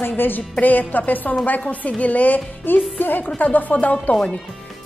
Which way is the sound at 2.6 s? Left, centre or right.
Left.